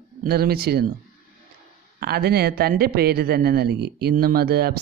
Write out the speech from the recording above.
നിർമ്മിച്ചിരുന്നു. അതിന് തന്റെ പേര് തന്നെ നൽകി. ഇന്നും അത്.